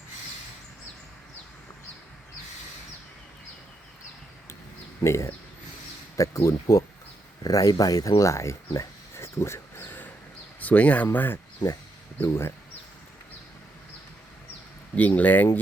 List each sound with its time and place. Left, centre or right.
5.0 s speech: left
7.4 s speech: left
12.2 s speech: left
14.9 s speech: left